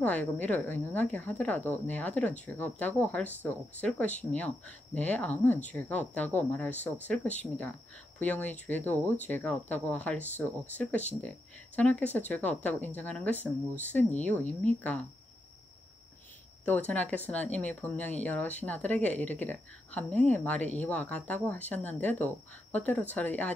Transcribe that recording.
하여금 이를 의논하게 하더라도 내 아들은 죄가 없다고 할 수 없을 것이며 내 아우는 죄가 없다고 말할 수 없을 것입니다. 부영의 죄도 죄가 없다고 할 수 없을 것인데 전하께서 죄가 없다고 인정하는 것은 무슨 이유입니까? 또 전하께서는 이미 분명히 여러 신하들에게 이르기를 한 명의 말이 이와 같다고 하셨는데도 법대로 처리하지